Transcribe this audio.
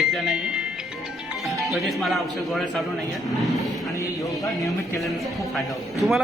घेतल्या नाही, कधीच मला औषध गोळ्या चालू नाही आहे आणि योगा नियमित केल्यानंतर खूप फायदा होतो. तुम्हाला.